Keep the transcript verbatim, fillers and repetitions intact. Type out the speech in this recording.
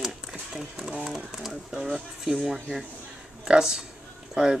I think I'm going to build up a few more here. Got quite a